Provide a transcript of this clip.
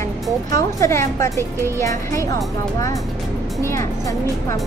ปุ๊บเขาแสดงปฏิกิริยาให้ออกมาว่า เนี่ยฉันมีความ